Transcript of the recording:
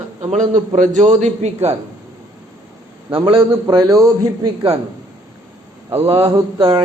നമ്മളൊന്ന് പ്രചോദിപ്പിക്കാൻ, നമ്മളെ ഒന്ന് പ്രലോഭിപ്പിക്കാൻ അള്ളാഹു.